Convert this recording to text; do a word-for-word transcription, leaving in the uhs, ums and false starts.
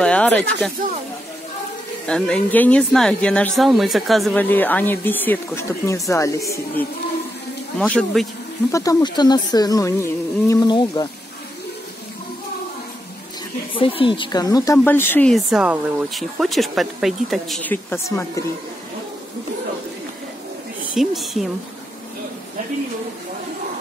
Арочка. Я не знаю, где наш зал. Мы заказывали Ане беседку, чтобы не в зале сидеть. Может быть, ну потому что нас, ну, не, немного. Софичка, ну там большие залы очень. Хочешь, пойди так чуть-чуть посмотри. Сим-сим.